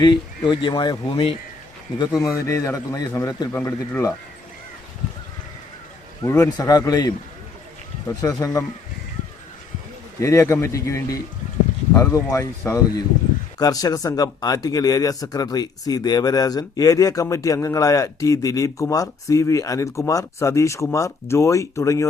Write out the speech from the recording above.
യോഗ്യമായ ഭൂമി നികത്തുന്നതിനെതിരെ നടക്കുന്ന ഈ സമരത്തിൽ പങ്കെടുത്തിട്ടുള്ള മുഴുവൻ സഖാക്കളെയും കർഷക സംഘം ഏരിയ കമ്മിറ്റിക്ക് വേണ്ടി ഹാർദവമായി സ്വാഗതം ചെയ്തു. കർഷക സംഘം Attingal area secretary C Devarajan, area committee അംഗങ്ങളായ T Dileep Kumar, CV Anilkumar, Satheesh Kumar, Joy തുടങ്ങിയവർ.